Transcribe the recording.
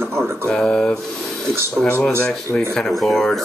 I was actually kind of bored.